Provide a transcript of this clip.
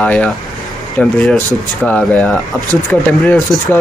आया, temperature switch का आ गया। अब स्विच का टेम्परेचर स्विच का।